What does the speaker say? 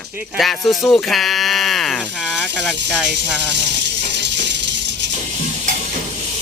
จ้าสู้ๆค่ะ นะคะกำลังใจค่ะ